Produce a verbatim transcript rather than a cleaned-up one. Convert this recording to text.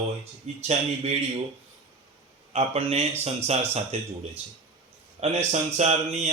હોય છે. ઈચ્છાની બેડીઓ આપણને સંસાર સાથે જોડે છે અને સંસારની.